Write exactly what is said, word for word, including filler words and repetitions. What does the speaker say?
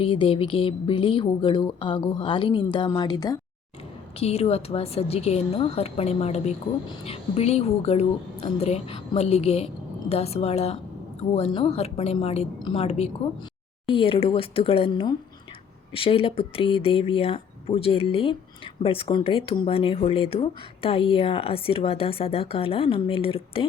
ಈ ದೇವಿಗೆ ಬಿಳಿ ಹೂಗಳು ಹಾಗೂ ಹಾಲಿನಿಂದ ಮಾಡಿದ ಖೀರು ಅಥವಾ ಸಜ್ಜಿಗೆಯನ್ನು ಅರ್ಪಣೆ ಮಾಡಬೇಕು. ಬಿಳಿ ಹೂಗಳು ಅಂದರೆ ಮಲ್ಲಿಗೆ, ದಾಸವಾಳ ಹೂವನ್ನು ಅರ್ಪಣೆ ಮಾಡಿ ಮಾಡಬೇಕು. ಈ ಎರಡು ವಸ್ತುಗಳನ್ನು ಶೈಲಪುತ್ರಿ ದೇವಿಯ ಪೂಜೆಯಲ್ಲಿ ಬಳಸ್ಕೊಂಡ್ರೆ ತುಂಬಾ ಒಳ್ಳೆಯದು. ತಾಯಿಯ ಆಶೀರ್ವಾದ ಸದಾಕಾಲ ನಮ್ಮ ಮೇಲಿರುತ್ತೆ.